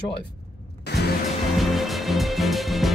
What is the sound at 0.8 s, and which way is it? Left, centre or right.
Music, left.